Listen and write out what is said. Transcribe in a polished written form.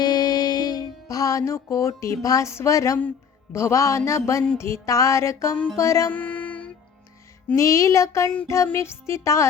भानुकोटिभास्वरं भवानबन्धितारकं परं नीलकण्ठमीप्सिता.